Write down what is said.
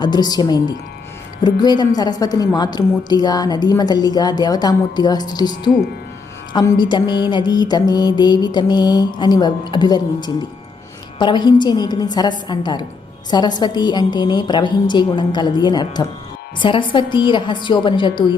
అదృశ్యమైంది. ఋగ్వేదం సరస్వతిని మాతృమూర్తిగా, నదీమతల్లిగా, దేవతామూర్తిగా స్తుతిస్తూ అంబితమే నదీతమే దేవితమే అని అభివర్ణించింది. ప్రవహించే నీటిని సరస్ అంటారు. సరస్వతి అంటేనే ప్రవహించే గుణం కలది అని అర్థం. సరస్వతీ రహస్యోపనిషత్తు.